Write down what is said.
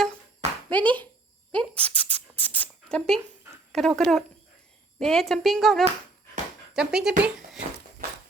เบนนี่เบน jumping กระโดดกระโดด เบส jumping ก่อนเร็ว jumping jumping.